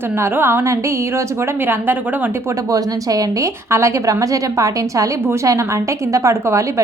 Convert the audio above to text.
అవునండి, ఈ రోజు కూడా మీరు అందరూ కూడా ఒంటిపూట భోజనం చేయండి. అలాగే బ్రహ్మచర్యం పాటించాలి. భూషయనం అంటే కింద పడుకోవాలి.